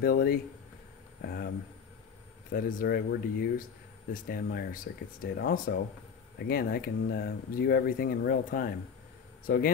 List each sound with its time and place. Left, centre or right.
0.0 s speech: left
2.5 s speech: left